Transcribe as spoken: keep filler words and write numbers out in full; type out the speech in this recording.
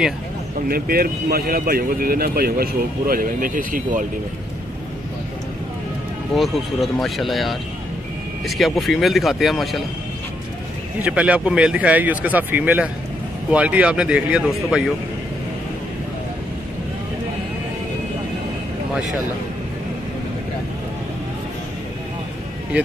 हमने पेयर माशाल्लाह भाइयों को दे देना, भाइयों का शौक पूरा हो जाएगा। देखिए इसकी क्वालिटी में। बहुत खूबसूरत माशाल्लाह यार। इसकी आपको फीमेल दिखाते हैं माशाल्लाह। ये जो पहले आपको मेल दिखाया ये उसके साथ फीमेल है। क्वालिटी आपने देख लिया दोस्तों भाइयों माशाल्लाह। ये।